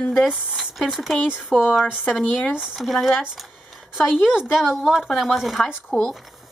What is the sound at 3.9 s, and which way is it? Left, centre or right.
Speech, centre.